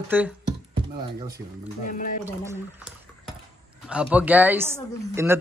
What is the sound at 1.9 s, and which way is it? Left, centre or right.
Speech, left.